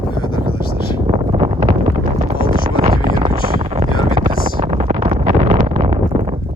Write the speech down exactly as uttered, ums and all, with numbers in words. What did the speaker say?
Evet arkadaşlar. altı Şubat iki bin yirmi üç. Yer Bitlis.